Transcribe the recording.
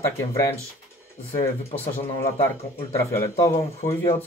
Atakiem wręcz z wyposażoną latarką ultrafioletową, chuj wie o co.